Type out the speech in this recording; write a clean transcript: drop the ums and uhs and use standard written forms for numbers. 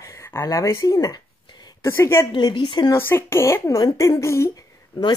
a la vecina. Entonces ella le dice no sé qué, no entendí, no.